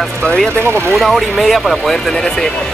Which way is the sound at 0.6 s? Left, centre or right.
Right.